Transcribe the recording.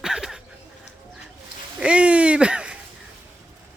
Ei.